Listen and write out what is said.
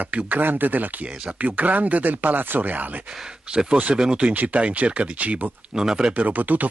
Più grande della chiesa, più grande del palazzo reale. Se fosse venuto in città in cerca di cibo, non avrebbero potuto.